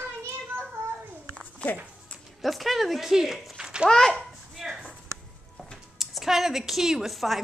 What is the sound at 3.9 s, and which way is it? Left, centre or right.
Speech, centre.